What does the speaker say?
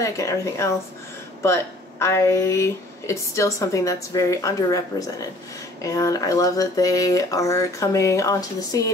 And everything else, but it's still something that's very underrepresented, and I love that they are coming onto the scene.